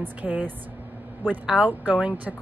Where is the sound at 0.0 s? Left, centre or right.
Right.